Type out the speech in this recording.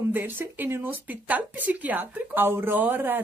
Esconderse en un hospital psiquiátrico. Aurora.